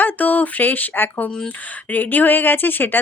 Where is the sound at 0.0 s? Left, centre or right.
Left.